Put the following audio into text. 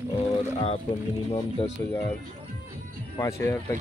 और आप मिनिमम 10,000 5,000 तक।